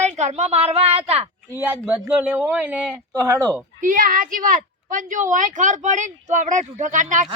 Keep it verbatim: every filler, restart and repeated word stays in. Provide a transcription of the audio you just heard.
ઘરમાં મારવા આયા હતા. ઈ આજ બદલો લેવો હોય ને તો હડો. એ સાચી વાત, પણ જો હોય ખર પડી ને તો આપણે ઢૂંઢો કાઢ નાખ.